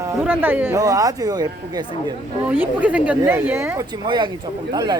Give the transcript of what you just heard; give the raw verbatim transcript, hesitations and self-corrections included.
노란다, 예. 요 아주 예쁘게 생겼네. 어, 이쁘게 생겼네. 예. 꽃이 모양이 조금 달라요.